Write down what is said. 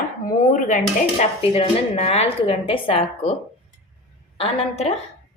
3 ಗಂಟೆ ತಪ್ಪಿದ್ರೆ ಒಂದು 4 ಗಂಟೆ ಸಾಕು. ಆನಂತರ.